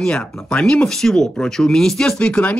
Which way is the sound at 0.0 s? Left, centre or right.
Centre.